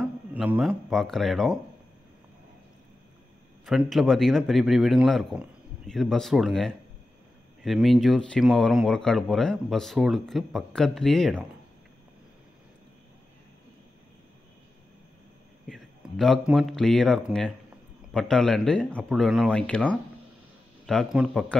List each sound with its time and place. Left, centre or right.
0.0 s speech: centre
3.6 s speech: centre
15.6 s speech: centre